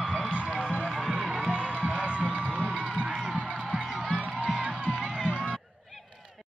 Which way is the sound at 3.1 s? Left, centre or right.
Centre.